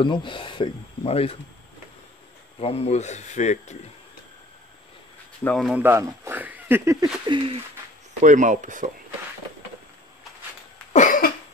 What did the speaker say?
Eu não sei, mas vamos ver aqui. Não, não dá não. Foi mal, pessoal.